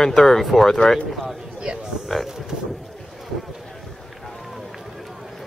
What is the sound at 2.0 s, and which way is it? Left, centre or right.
Speech, centre.